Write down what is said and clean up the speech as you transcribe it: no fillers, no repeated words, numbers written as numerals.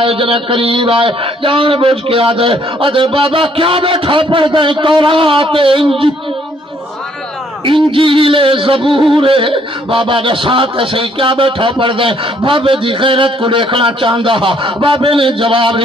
جݙاں قریب آئے، ڄاݨ ٻجھ کے آہدے، بابا کیا ٻیٹھا پڑھدا ہیں؟ تورات، انجیل، زبور۔ بابا ݙسا تے سہی کیا ٻیٹھا پڑھدا ہیں؟ بابے دی غیرت کوں ݙیکھݨا چاہندا ہا۔ بابے نے جواب